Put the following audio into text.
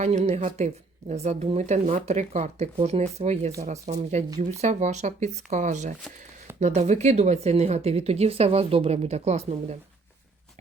Негатив. Задумайте на три карти. Кожне своє. Зараз вам Ядюся ваша підскаже. Надо викидувати цей негатив, і тоді все у вас добре буде, класно буде.